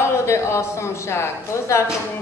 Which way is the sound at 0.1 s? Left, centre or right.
Left.